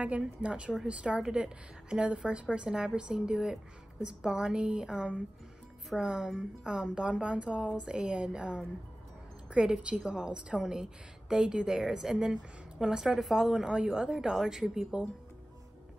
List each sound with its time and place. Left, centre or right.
0.0 s a woman's voice: right; by 15.0 s centre